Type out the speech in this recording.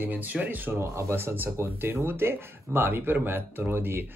Dimensioni sono abbastanza contenute, ma mi permettono di